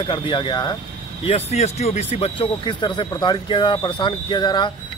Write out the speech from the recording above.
कर दिया गया है। SC ST OBC बच्चों को किस तरह से प्रताड़ित किया जा रहा है, परेशान किया जा रहा है।